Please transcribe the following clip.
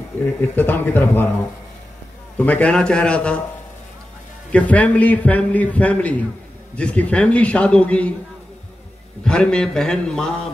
इख्तिताम की तरफ आ रहा हूँ। तो मैं कहना चाह रहा था कि family family family, जिसकी फैमिली शाद होगी, घर में बहन, माँ।